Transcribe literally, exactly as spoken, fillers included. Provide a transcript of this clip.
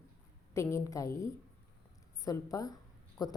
ತೆಂಗಿನಕಾಯಿ, ಸ್ವಲ್ಪ.